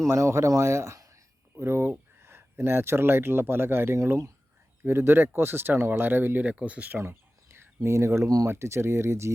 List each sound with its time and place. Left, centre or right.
0.0 s speech: right
1.5 s speech: right; by 6.9 s centre
6.9 s a sound: right
8.4 s speech: right